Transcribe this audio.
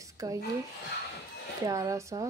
इसका ये प्यारा सा।